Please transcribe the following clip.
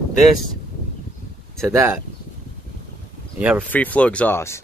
This to that. And you have a free flow exhaust.